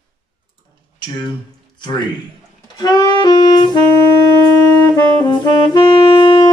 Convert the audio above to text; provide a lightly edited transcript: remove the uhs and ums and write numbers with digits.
2, 3.